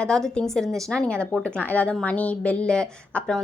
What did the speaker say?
ஏதாவது திங்ஸ் இருந்துச்சுன்னா நீங்கள் அதை போட்டுக்கலாம். ஏதாவது மணி, பெல்லு, அப்புறம்.